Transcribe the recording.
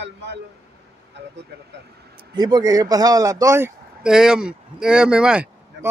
Malo a las 2 de la tarde. Sí, porque yo he pasado a las 2. Mi madre.